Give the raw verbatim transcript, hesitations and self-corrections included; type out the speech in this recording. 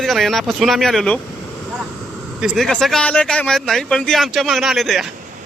का नाही, यांना फसवून आम्ही आलेलो. तिसने कसं काय आलं काय माहित नाही, पण ती आमच्या मागणं आले ते.